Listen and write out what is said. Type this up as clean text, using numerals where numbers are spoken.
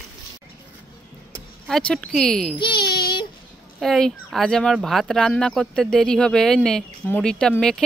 আর ছুটকি, এই আজ আমার ভাত রান্না করতে দেরি হবে, এই নে মুড়িটা মেখে।